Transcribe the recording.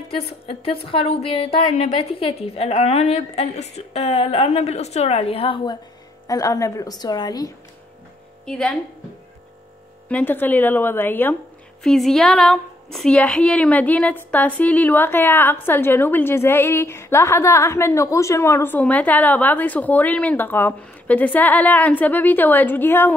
تزخر بغطاء نباتي كثيف. الأرنب الأسترالي، ها هو الأرنب الأسترالي. إذن ننتقل إلى الوضعية. في زيارة سياحية لمدينة طاسيلي الواقعة أقصى الجنوب الجزائري، لاحظ أحمد نقوشا ورسومات على بعض صخور المنطقة، فتساءل عن سبب تواجدها.